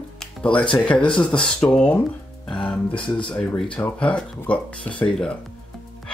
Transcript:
But let's see. Okay, this is the Storm. This is a retail pack. We've got Fifita.